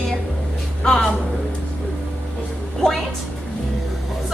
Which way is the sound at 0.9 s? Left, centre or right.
Centre.